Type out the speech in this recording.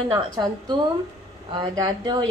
Nak cantum dada.